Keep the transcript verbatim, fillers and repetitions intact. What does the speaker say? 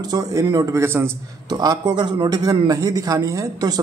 Show any notifications, तो आपको अगर नोटिफिकेशन नहीं दिखानी है तो।